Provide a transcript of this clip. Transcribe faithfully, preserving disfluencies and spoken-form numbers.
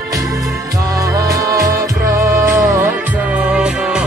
Na vrata.